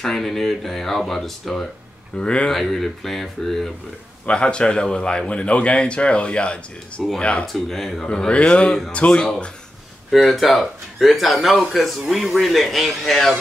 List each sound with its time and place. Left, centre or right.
0.0 s speech: centre
2.1 s speech: centre
2.5 s speech: centre
4.3 s speech: centre
7.4 s speech: centre
8.1 s speech: centre
10.1 s speech: centre